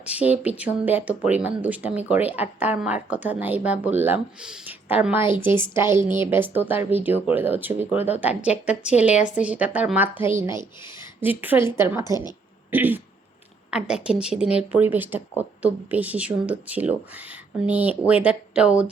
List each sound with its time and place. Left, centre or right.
0.0 s speech: centre
12.0 s a woman's voice: centre
12.7 s speech: centre